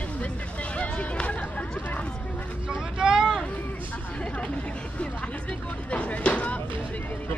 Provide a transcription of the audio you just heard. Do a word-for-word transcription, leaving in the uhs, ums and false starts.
He's been going to the treasure box. He's been getting.